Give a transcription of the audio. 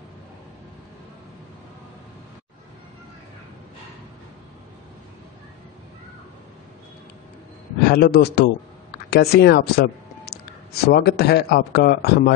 Hello दोस्तों, कैसे हैं आप सब। स्वागत है आपका हमारे।